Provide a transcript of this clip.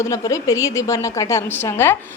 பிறகு பெரிய தீபாரணை காட்ட ஆரம்பிச்சிட்டாங்க.